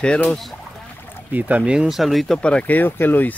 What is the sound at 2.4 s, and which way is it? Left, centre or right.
Speech, centre.